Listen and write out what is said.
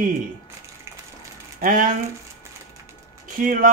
And key.